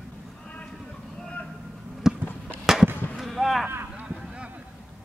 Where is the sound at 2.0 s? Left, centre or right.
Centre.